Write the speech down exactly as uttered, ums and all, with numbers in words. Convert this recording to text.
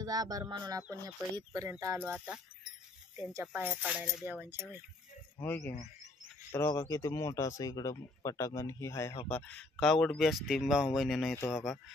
आभार मानून आपण ह्या प- इथपर्यंत आलो आता त्यांच्या पाया पडायला देवांच्या. होय. होय की मग. तर हो का, किती मोठं असं इकडं पटांगण ही आहे. हो का, कावड बी असते भाऊ बहिणी नाही तो. हो का.